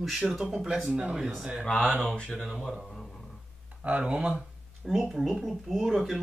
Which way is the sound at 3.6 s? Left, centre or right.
Right.